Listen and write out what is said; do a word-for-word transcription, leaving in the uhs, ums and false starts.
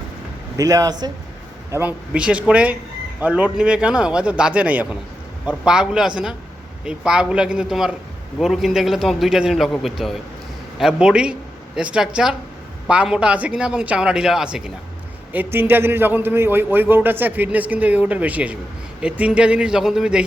ঢিলা আছে। এবং বিশেষ করে আর লোড নিবে কেন, হয়তো দাঁতে নেই এখনও, ওর পাগুলো আছে না, এই পাগুলো কিন্তু তোমার গরু কিনতে গেলে তোমার দুইটা জিনিস লক্ষ্য করতে হবে, বডি স্ট্রাকচার, পা মোটা আছে কিনা এবং চামড়া ঢিলা আছে কিনা। এই তিনটা জিনিস যখন তুমি ওই ওই গরুটার চেয়ে ফিটনেস কিন্তু এই গরুটার বেশি আসবে। এই তিনটা জিনিস যখন তুমি দেখি।